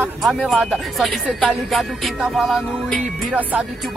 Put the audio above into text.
ramelada. Só que cê tá ligado, quem tava lá no Ibira sabe que o